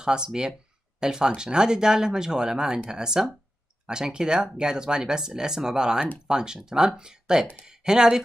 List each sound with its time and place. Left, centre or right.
0.0 s speech: centre